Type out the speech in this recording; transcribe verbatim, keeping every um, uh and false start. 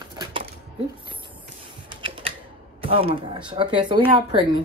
Oops. Oh my gosh. Okay, so we have pregnancy.